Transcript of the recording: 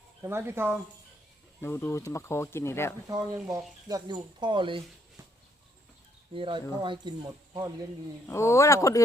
ใช่ไหมพี่ทอง ดูดูจะมาขอกินอีกแล้ว พี่ทองยังบอกอยากอยู่กับพ่อเลย มีอะไรพ่อให้กินหมด พ่อเลี้ยงดี โอ้แล้วคนอื่น